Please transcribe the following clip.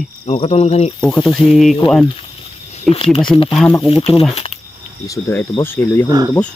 Oh, kato lang kani. O kato si Kuan. Itchy basin mapahamak og utro ba. Lisod na ito, boss, kay luyahon to, boss.